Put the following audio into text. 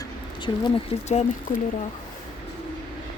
В червоних різдвяних кольорах.